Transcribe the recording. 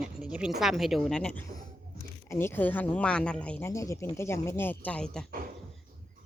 เดี๋ยวจะพินฟ้ามให้ดูนะเนี่ย อันนี้คือหนุมานอะไรนะเนี่ยยายพินก็ยังไม่แน่ใจจ้ะ